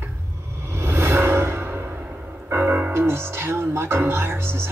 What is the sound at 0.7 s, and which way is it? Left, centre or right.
Music, right.